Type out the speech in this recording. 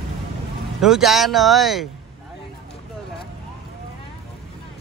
Nuôi cha anh ơi.